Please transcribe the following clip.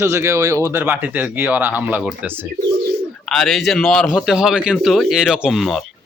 সুযোগে ওই ওদের বাটিতে গিয়ে ওরা হামলা করতেছে। আর এই যে নর হতে হবে কিন্তু এইরকম নর।